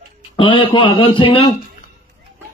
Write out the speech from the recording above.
Anga iako aganchengna.